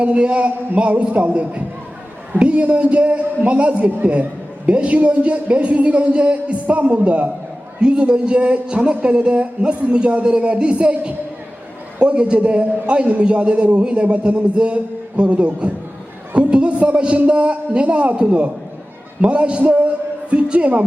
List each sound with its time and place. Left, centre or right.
0.0 s a man's voice: right